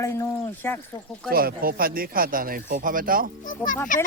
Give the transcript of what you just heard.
નું શાક ચોખ્ખું કરી. ફોફા દેખાતા નહીં, ફોફા બતાવો. ફોફા.